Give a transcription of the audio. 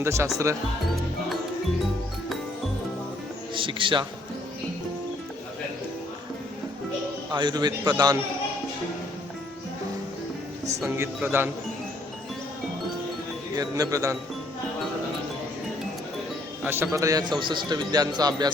शास्त्र, शिक्षा, आयुर्वेद प्रधान, संगीत प्रधान, यज्ञ प्रधान, अशा प्रकारे या 64 विद्यांचा अभ्यास.